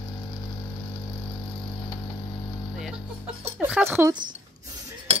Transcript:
Het gaat goed.